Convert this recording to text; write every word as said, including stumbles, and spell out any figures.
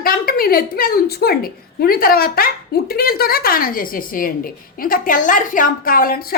గంట మీ నెత్తి మీద ఉంచుకోండి. ఉండిన తర్వాత ఉట్టి నీళ్ళతోనే తానం చేసేసేయండి. ఇంకా తెల్లారి షాంపు కావాలంటే.